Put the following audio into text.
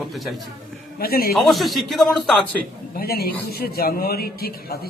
করতে চাইছি। ভাইজান, অবশ্যই শিক্ষিত মানুষ তো আছে। ভাইজান, 21শে জানুয়ারি ঠিক হাতি।